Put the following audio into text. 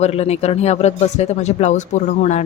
आवरलं नाही, कारण हे आवरत बसले तर माझे ब्लाऊज पूर्ण होणार.